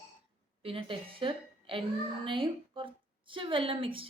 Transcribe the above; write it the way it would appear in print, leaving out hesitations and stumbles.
പിന്നെ ടെക്സ്ചർ എണ്ണയും കുറച്ച് വെള്ളം മിക്സ്.